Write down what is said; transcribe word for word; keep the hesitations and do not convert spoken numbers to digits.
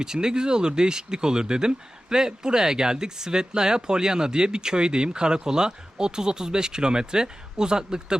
İçin de güzel olur, değişiklik olur dedim. Ve buraya geldik. Svetlaya Polyana diye bir köydeyim. Karakola otuz otuz beş kilometre uzaklıkta.